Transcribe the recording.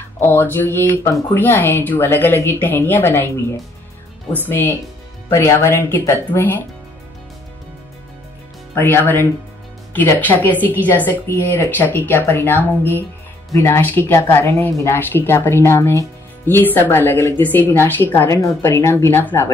और जो ये पंखुड़ियां हैं, जो अलग अलग ये टहनियां बनाई हुई है, उसमें पर्यावरण के तत्व हैं। पर्यावरण की रक्षा कैसे की जा सकती है, रक्षा के क्या परिणाम होंगे, विनाश के क्या कारण है, विनाश के क्या परिणाम है, ये सब अलग अलग, जैसे विनाश के कारण और परिणाम बिना फ्लावर।